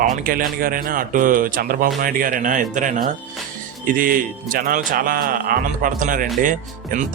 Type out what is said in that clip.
పవన్ కళ్యాణ్ గారైనా అటు చంద్రబాబు నాయుడు గారైనా ఇద్దరైనా ఇది జనాలు చాలా ఆనందపడుతున్నారండి. ఎంత.